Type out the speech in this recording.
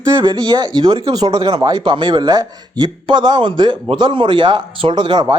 வெளியே இது வரைக்கும் சொல்கிறதுக்கான வாய்ப்பு அமையவில்லை. இப்போ தான் வந்து முதல் முறையாக சொல்கிறதுக்கான வாய்ப்பு.